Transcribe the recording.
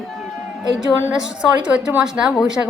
এই জন্য, সরি চৈত্র মাস না, বৈশাখ।